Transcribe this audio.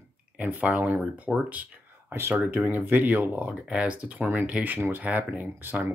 and filing reports. I started doing a video log as the tormentation was happening.